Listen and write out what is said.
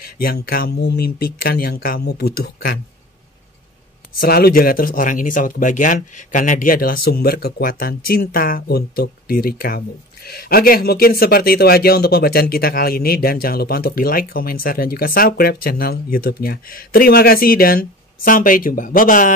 Yang kamu mimpikan, yang kamu butuhkan. Selalu jaga terus orang ini, sahabat kebahagiaan, karena dia adalah sumber kekuatan cinta untuk diri kamu. Oke, mungkin seperti itu aja untuk pembacaan kita kali ini. Dan jangan lupa untuk di like, comment, share, dan juga subscribe channel YouTube-nya. Terima kasih dan sampai jumpa. Bye-bye.